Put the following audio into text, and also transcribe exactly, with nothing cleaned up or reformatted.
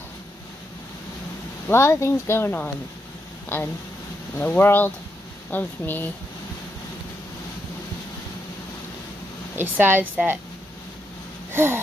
A lot of things going on on in the world of me. Besides that,